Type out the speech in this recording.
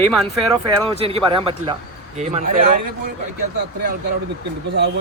Game അൺഫെയറോ ഫെയറോ എന്ന് വെച്ചാൽ എനിക്ക് പറയാൻ പറ്റില്ല. ഗെയിം അൺഫെയറോ കളിക്കാത്ത അത്രയും ആൾക്കാർ അവിടെ നിൽക്കുന്നുണ്ട്. ഇപ്പൊ സാബു.